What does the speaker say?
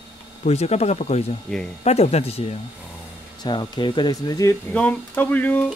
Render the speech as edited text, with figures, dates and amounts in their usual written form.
보이죠? 깜빡깜빡거리죠? 예. 배터리 없다는 뜻이에요. 자, 오케이. 여기까지 하겠습니다. 이제 이건 W.